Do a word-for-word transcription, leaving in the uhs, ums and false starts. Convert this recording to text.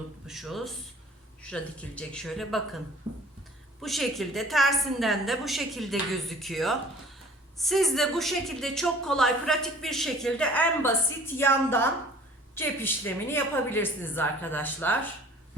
Unutmuşuz. Şurada dikilecek şöyle bakın. Bu şekilde tersinden de bu şekilde gözüküyor. Siz de bu şekilde çok kolay, pratik bir şekilde en basit yandan cep işlemini yapabilirsiniz arkadaşlar.